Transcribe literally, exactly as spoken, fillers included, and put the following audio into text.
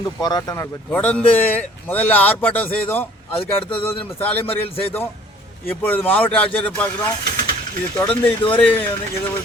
போராட்டம் நடைபெற்று தொடர்ந்து முதல்ல ஆர்ப்பாட்டம் செய்தோம். அதுக்கு அடுத்தது வந்து நம்ம சாலை மறியல் செய்தோம். இப்பொழுது மாவட்ட ஆட்சியரை பார்க்குறோம். இது தொடர்ந்து இதுவரை இது.